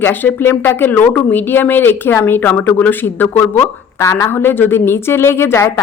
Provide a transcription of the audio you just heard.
গ্যাসের ফ্লেমটাকে low to মিডিয়ামে রেখে আমি টমেটোগুলো সিদ্ধ করব, তা না হলে যদি নিচে লেগে যায়।